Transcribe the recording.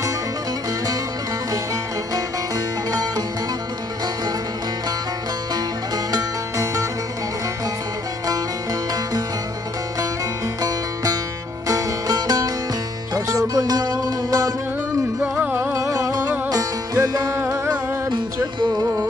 Çarşamba yollarında kelemçe.